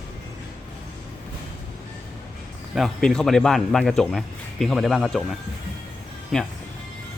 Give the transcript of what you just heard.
เอาปีนเข้ามาในบ้านบ้านกระจกไหมปีนเข้ามาในบ้านกระจกไหม เนี่ย